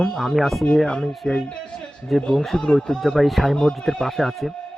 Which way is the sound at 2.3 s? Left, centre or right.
Centre.